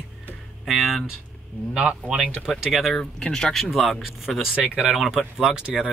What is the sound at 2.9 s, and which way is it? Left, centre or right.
A man's voice, centre.